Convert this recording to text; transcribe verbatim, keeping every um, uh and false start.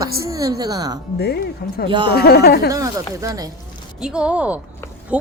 맛있는 냄새가 나. 네, 감사합니다. 야, 대단하다, 대단해. 이거.